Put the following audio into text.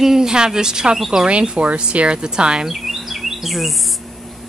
Didn't have this tropical rainforest here at the time. This is